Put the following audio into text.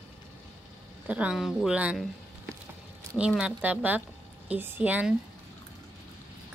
Terang bulan. Ini martabak isian.